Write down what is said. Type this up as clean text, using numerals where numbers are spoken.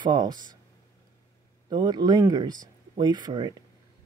False. Though it lingers, wait for it.